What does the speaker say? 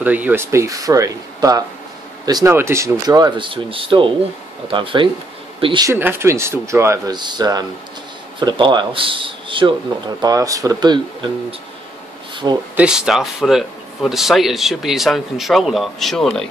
For the USB 3, but there's no additional drivers to install, I don't think. But you shouldn't have to install drivers for the BIOS, sure, not the BIOS, for the boot and for this stuff, for the SATA should be its own controller, surely.